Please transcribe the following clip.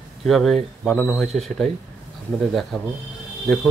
কীভাবে বানানো হয়েছে সেটাই আপনাদের দেখাবো। দেখুন।